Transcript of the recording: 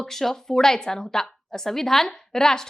पक्ष फोडायचा नव्हता, असं विधान राज.